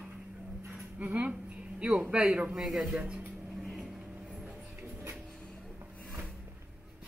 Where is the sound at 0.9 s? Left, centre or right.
Right.